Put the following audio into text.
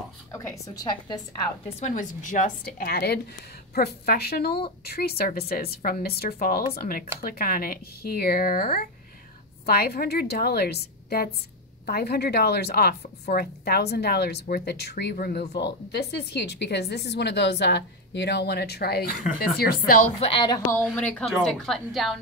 Okay, so check this out. This one was just added. Professional Tree Services from Mr. Falls. I'm going to click on it here. $500. That's $500 off for $1,000 worth of tree removal. This is huge because this is one of those you don't want to try this yourself at home when it comes to cutting down.